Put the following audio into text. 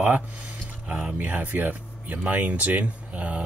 You have your mains in.